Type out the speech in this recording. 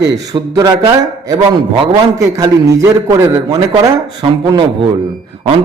শুদ্ধ রাখা এবং ভগবানকে খালি নিজের করে মনে করা সম্পূর্ণ ভুল।